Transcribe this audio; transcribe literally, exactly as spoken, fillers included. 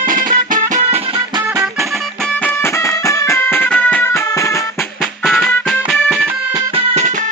(no speech)